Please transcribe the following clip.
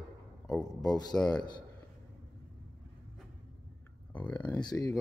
Over both sides. Oh, yeah, I didn't see you go.